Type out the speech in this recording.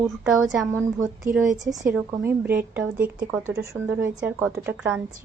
পুরটাও যেমন ভর্তি রয়েছে সেরকমই ব্রেডটাও দেখতে কতটা সুন্দর হয়েছে আর কতটা ক্রাঞ্চি।